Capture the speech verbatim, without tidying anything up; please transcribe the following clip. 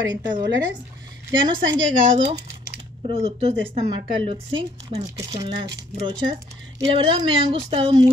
cuarenta dólares. Ya nos han llegado productos de esta marca Luxie, bueno, que son las brochas. Y la verdad me han gustado mucho.